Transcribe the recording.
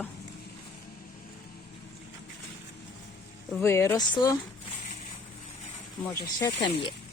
Виросло. Може, ще там є.